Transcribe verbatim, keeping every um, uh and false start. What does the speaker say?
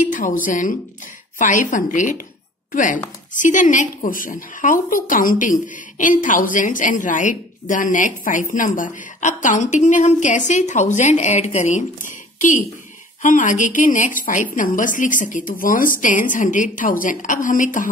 Thousand five hundred twelve. See the next question, how to counting in thousands and write the next five number. अब counting में हम कैसे thousand add करें कि हम आगे के next five numbers लिख सके। तो ones, tens, hundred, thousand. अब हमें कहाँ